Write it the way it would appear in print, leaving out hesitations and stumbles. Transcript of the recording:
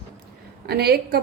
અને 1 કપ.